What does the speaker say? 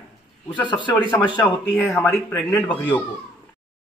उससे सबसे बड़ी समस्या होती है हमारी प्रेग्नेंट बकरियों को।